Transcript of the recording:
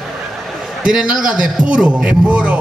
Tiene nalgas de puro. De puro.